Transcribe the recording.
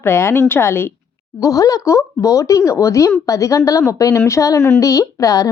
ప్రయాణించాలి. గుహలకు బోటింగ్ ఉదయం 10:30 నుండి ప్రారంభం.